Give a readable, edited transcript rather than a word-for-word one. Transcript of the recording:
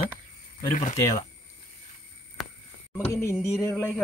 ഒരു പ്രത്യേകത. നമുക്കിതിന്റെ ഇൻറ്റീരിയറിലേക്ക്.